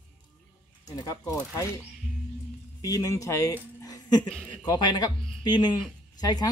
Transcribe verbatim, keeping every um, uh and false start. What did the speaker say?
นี่นะครับก็ใช้ ปีหนึ่งใช้ ขออภัยนะครับ ปีหนึ่งใช้ครั้ง